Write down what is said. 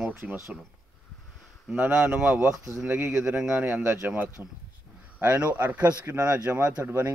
ہموٹی مسنن۔ ننا نما وخت زندگی گدرینگانے ہندا جماعت تون۔ اینو ہر کس کہ ننا جماعت اٹ بننگ۔